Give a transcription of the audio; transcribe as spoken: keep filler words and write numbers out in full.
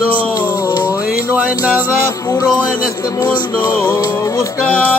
Y no hay nada puro en este mundo. Busca.